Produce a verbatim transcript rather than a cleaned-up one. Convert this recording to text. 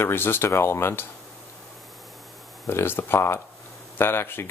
The resistive element, that is the pot, that actually